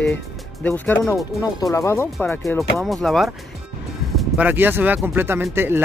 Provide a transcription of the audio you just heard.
De buscar un autolavado para que lo podamos lavar, para que ya se vea completamente.